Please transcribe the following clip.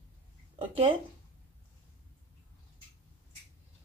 Ok.